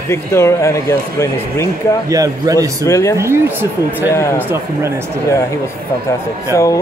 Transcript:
Victor and against Renis Rinka. Yeah, Renis was brilliant. Beautiful technical stuff from Renis today. Yeah, he was fantastic. Yeah. So